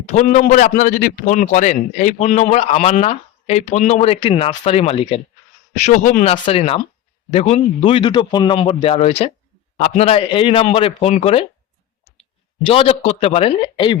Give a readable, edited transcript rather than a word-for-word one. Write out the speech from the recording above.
Phone নম্বরে আপনারা যদি ফোন করেন, এই ফোন নম্বর আমার না, এই ফোন নম্বর একটি নার্সারি মালিকের, সোহম নার্সারি নাম। দেখুন দুটো ফোন নম্বর দেওয়া রয়েছে, আপনারা এই নম্বরে ফোন করে যোগাযোগ করতে পারেন এই।